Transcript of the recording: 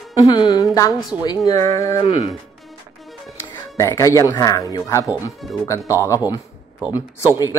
ดังสวยงาม แต่ก็ยังห่างอยู่ครับผมดูกันต่อครับผมส่งอีก